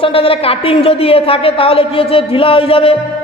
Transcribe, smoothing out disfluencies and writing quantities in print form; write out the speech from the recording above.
তাহলে কাটিং যদি এ থাকে তাহলে কি হচ্ছে, ঢিলা হয়ে যাবে।